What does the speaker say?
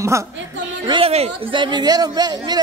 Mírame, se midieron, ve, mire.